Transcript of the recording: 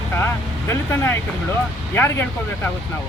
ದಲಿತ ನಾಯಕರುಗಳು ಯಾರಿಗೆ ಹೇಳ್ಕೋಬೇಕಾಗುತ್ತೆ ನಾವು?